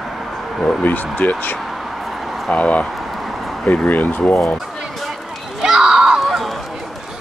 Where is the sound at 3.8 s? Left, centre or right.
Left.